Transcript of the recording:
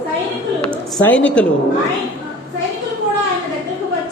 సైనికులు సైనికులు కూడా ఆయన దగ్గరకు వచ్చి.